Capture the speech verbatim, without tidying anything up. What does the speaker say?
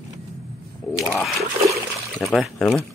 Wah, ini apa ya teman-teman?